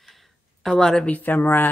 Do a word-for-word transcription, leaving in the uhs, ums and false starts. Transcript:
A lot of ephemera.